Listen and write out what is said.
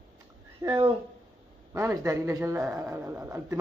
يو ما اناش داري ليش.